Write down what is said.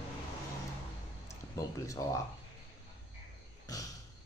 Mobil soak.